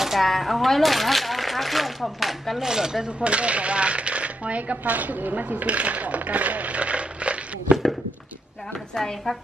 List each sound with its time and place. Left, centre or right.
0.2 s speech: centre
2.6 s speech: centre
3.2 s speech: right
4.9 s speech: right
8.9 s speech: centre